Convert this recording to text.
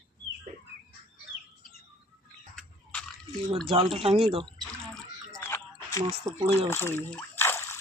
এবার জালটা টাঙিয়ে দাও, মাছ তো পড়ে যাবে সবই।